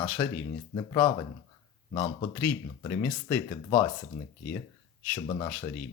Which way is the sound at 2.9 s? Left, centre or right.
Centre.